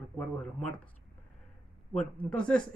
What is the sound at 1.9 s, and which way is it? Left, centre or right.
Speech, centre.